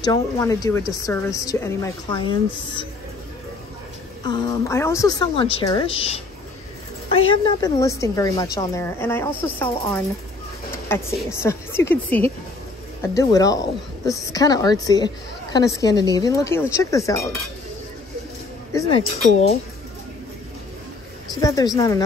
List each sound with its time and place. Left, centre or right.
0.0 s speech: centre
4.2 s speech: centre
18.7 s speech: centre
21.4 s speech: centre